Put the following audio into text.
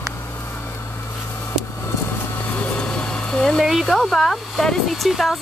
And there you go, Bob. That is the 2000.